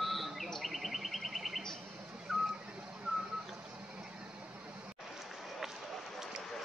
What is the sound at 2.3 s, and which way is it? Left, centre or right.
Vehicle, centre.